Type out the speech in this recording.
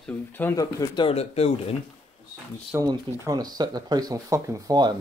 So we've turned up to a derelict building and someone's been trying to set the place on fucking fire.